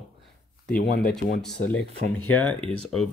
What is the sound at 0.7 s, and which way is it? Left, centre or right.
Speech, left.